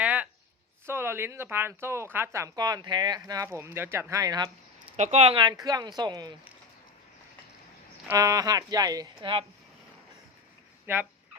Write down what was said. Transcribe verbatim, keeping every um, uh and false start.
โซ่ลอลิ้นสะพานโซ่คลัตช์สามก้อนแท้นะครับผมเดี๋ยวจัดให้นะครับ แล้วก็งานเครื่องส่ง อาหาดใหญ่นะครับ นะครับ